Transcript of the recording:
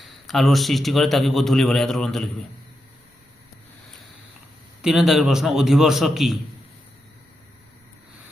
আলোর সৃষ্টি করে তাকে গোধূলি বলে। এত পর্যন্ত লিখবে। তিনের দাগের প্রশ্ন, অধিবর্ষ কি?